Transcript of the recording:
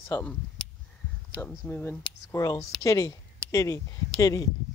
Something's moving. Squirrels. Kitty, kitty, kitty.